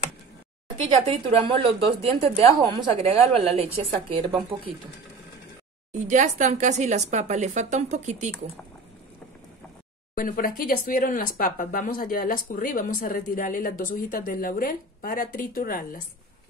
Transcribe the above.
Aquí ya trituramos los dos dientes de ajo, vamos a agregarlo a la leche hasta que hierva un poquito. Y ya están casi las papas, le falta un poquitico. Bueno, por aquí ya estuvieron las papas, vamos a llevarlas a escurrir, vamos a retirarle las dos hojitas del laurel para triturarlas.